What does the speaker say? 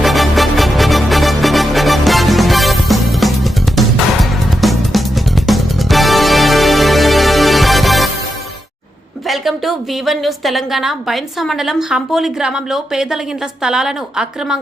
Welcome to V1 news Telangana. Bhainsa మండలం హంపోలి గ్రామంలో పేదల ఇండ్ల స్థలాలను అక్రమంగా